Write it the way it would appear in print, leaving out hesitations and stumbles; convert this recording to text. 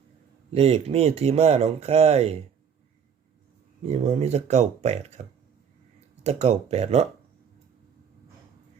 เลขมีที่มาหนองคาย มีบ่มีแต่98ครับแต่98เนาะ